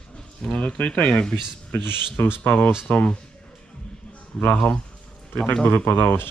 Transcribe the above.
No ale to i tak jakbyś będziesz to spawał z tą blachą, to i tak by wypadało.